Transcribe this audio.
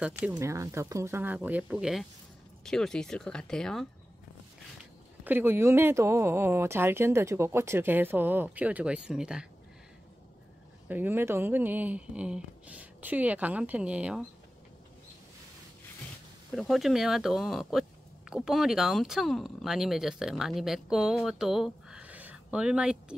키우면 더 풍성하고 예쁘게 키울 수 있을 것 같아요. 그리고 유매도 잘 견뎌주고 꽃을 계속 피워주고 있습니다. 유매도 은근히 추위에 강한 편이에요. 그리고 호주매화도 꽃봉오리가 엄청 많이 맺었어요. 많이 맺고 또 얼마